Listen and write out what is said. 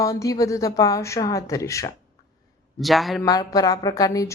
નોંધી વધુ તપાસ હાથ ધરી છે. જાહેર માર્ગ પર આ પ્રકારની